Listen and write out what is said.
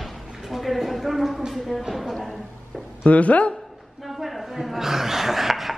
Como que le faltó, ¿no? Como si te poco largo. ¿Te gusta? No, fuera, fuera.